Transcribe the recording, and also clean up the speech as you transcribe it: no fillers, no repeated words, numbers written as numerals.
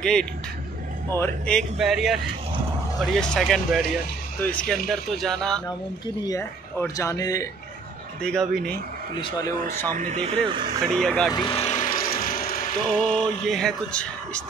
Gate और एक barrier और ये सेकंड बैरियर, तो इसके अंदर तो जाना नामुमकिन ही है और जाने देगा भी नहीं पुलिस वाले। वो सामने देख रहे हो खड़ी है गाड़ी। तो ये है कुछ इस।